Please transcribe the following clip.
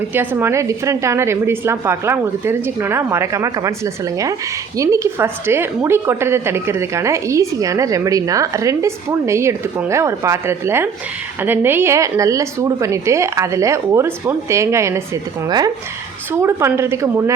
வித்தியாசமான டிஃப்ரெண்ட்டான ரெமெடிஸ்லாம் பார்க்கலாம். உங்களுக்கு தெரிஞ்சுக்கணுன்னா மறக்காமல் கமெண்ட்ஸில் சொல்லுங்கள். இன்றைக்கி ஃபஸ்ட்டு முடி கொட்டுறதை தடுக்கிறதுக்கான ஈஸியான ரெமெடினா 2 ஸ்பூன் நெய் எடுத்துக்கோங்க ஒரு பாத்திரத்தில். அந்த நெய்யை நல்லா சூடு பண்ணிவிட்டு அதில் 1 ஸ்பூன் தேங்காய் எண்ணெய் சேர்த்துக்கோங்க. சூடு பண்ணுறதுக்கு முன்னாடி.